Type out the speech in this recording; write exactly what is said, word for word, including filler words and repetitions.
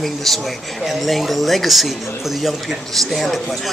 This way and laying the legacy for the young people to stand upon.